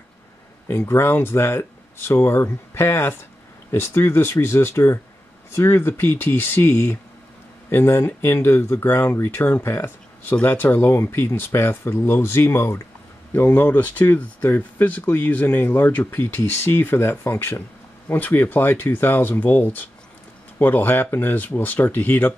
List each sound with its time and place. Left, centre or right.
0.7 s speech: left